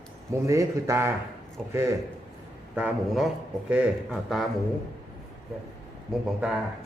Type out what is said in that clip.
มุมนี้คือตา โอเค ตาหมูเนาะโอเคตาหมู เนี่ยมุมของตา